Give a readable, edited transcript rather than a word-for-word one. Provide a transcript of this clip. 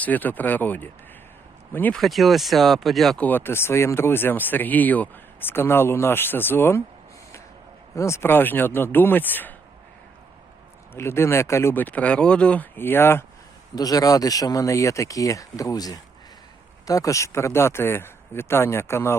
Світу природі. Мені б хотілося подякувати своїм друзям Сергію з каналу "Наш сезон". Він справжній однодумець, людина, яка любить природу. І я дуже радий, що в мене є такі друзі. Також передати вітання каналу.